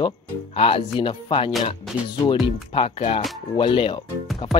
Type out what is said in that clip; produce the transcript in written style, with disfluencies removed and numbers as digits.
zinafanya vizuri mpaka wa leo. Kafanya.